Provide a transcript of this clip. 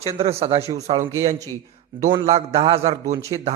चंद्र सदाशिव साळुंके यांची 2,10,210.